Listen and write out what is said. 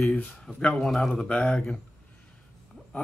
I've got one out of the bag, and I